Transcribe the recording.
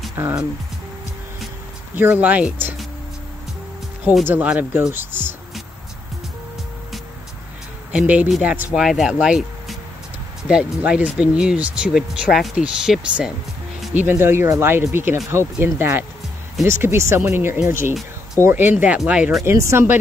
Your light holds a lot of ghosts. And maybe that's why that light has been used to attract these ships in. Even though you're a light, a beacon of hope in that. And this could be someone in your energy or in that light or in somebody.